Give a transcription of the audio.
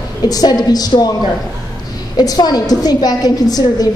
It's said to be stronger. It's funny to think back and consider the